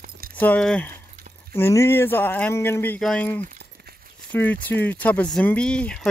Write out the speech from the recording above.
So in the New Year's I am going to be going through to Thabazimbi.